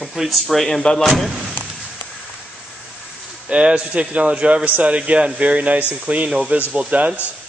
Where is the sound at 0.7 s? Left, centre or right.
Centre.